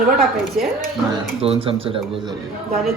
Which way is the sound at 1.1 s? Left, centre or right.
Right.